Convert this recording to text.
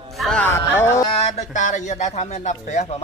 សាធុដូចតារយៈដែលថាមានដល់ព្រះ។